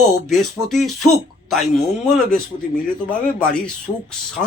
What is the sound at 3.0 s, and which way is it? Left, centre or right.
Speech, centre.